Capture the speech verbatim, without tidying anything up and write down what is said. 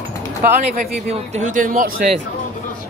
But only for a few people who didn't watch this.